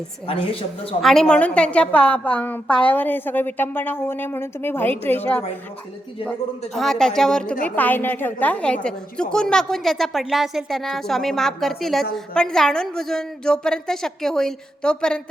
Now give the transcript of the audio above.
आणि हे शब्द स्वामी आणि म्हणून त्यांच्या पायावर हे सगळं विटंबना होऊ नये म्हणून तुम्ही व्हाईट रेषा व्हाईट बॉक्स केले की जेणेकरून हा, त्याच्यावर तुम्ही पाय न ठेवता यायचं. चुकून माकून ज्याचा पडला असेल त्यांना स्वामी माफ करतीलच, पण जाणून बुजून जोपर्यंत शक्य होईल तोपर्यंत.